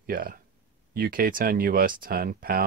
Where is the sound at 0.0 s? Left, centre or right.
Right.